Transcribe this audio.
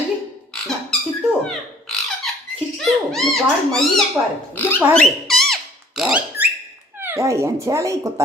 சித்து சித்து, இங்கே பாரு, மயிலை பாரு, இங்கே பாரு. ஏய் ஏய், என் சேலையை குத்த.